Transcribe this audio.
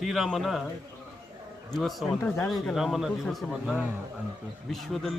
ಶ್ರೀರಾಮನ ದಿವಸವನ್ನು ವಿಶ್ವದಲ್ಲಿ.